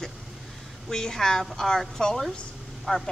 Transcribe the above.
We have our callers, our